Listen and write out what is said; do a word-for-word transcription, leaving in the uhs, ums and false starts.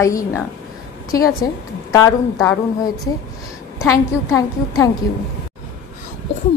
না, ঠিক আছে? দারুণ দারুণ হয়েছে। Thank you, thank you, thank you. Oh.